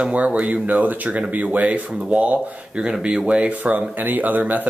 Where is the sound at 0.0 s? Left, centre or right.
Right.